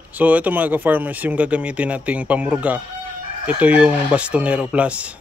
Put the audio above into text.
So ito mga ka-farmers, yung gagamitin nating pamurga. Ito yung Bastonero Plus.